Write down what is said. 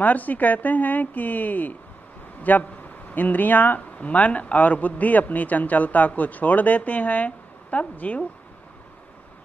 महर्षि कहते हैं कि जब इंद्रियां, मन और बुद्धि अपनी चंचलता को छोड़ देते हैं तब जीव।